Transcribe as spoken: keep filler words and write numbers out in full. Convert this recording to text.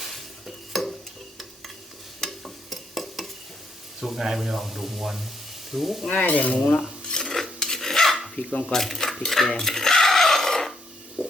สุกง่ายไปลองดูมวน สุกง่ายแต่หมูเนาะ พริกลงก่อนพริกแดง